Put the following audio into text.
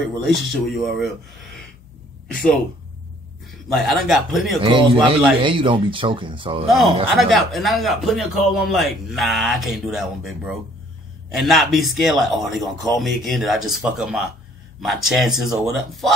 Relationship with URL. So, like, I done got plenty of calls where I be like, and you don't be choking. So no, I done got plenty of calls where I'm like, nah, I can't do that one, big bro, and not be scared like, oh, they gonna call me again? Did I just fuck up my chances or whatever? Fuck.